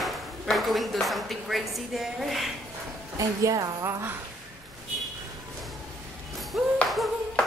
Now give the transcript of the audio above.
We're going to do something crazy there. And yeah. Woo-hoo.